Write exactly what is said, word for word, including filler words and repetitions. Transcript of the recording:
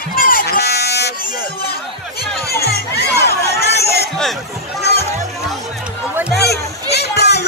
Ibà.